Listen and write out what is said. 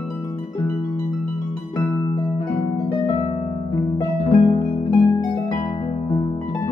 (no speech)